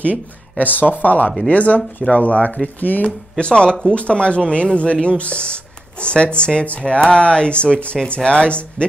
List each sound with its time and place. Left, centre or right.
0.0 s speech: left
0.8 s speech: left
2.8 s speech: left
3.3 s speech: left